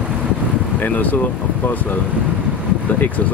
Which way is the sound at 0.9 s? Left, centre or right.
Left.